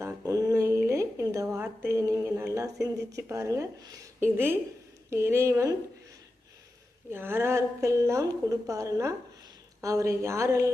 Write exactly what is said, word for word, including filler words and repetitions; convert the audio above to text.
உண்மையிலே இந்த வார்த்தையை நீங்கள் நல்லா சிந்திச்சு பாருங்கள். இது இறைவன் யாராருக்கெல்லாம் கொடுப்பாருன்னா அவரை யாரெல்லாம்.